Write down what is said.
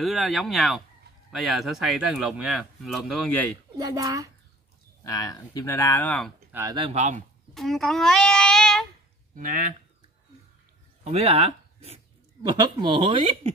Đó giống nhau. Bây giờ sẽ xây tới thằng lùn nha. Lùn tới con gì? Đa đa. À, chim đa đa đúng không? Rồi tới thằng Phong. Con ơi. Nè. Không biết hả? Bóp mũi.